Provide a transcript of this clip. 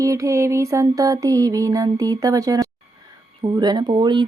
ठेवी संतती विनंती तव चरण. पुरणपोळी.